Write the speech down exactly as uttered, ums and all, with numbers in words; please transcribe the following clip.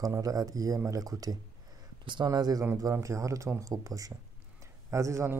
کانال ادعیه ملکوتی. دوستان عزیز، امیدوارم که حالتون خوب باشه. عزیزان.